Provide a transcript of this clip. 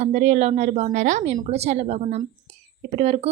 అందరూ ఎలా ఉన్నారు? బాగున్నారా? మేము కూడా చాలా బాగున్నాం. ఇప్పటి వరకు.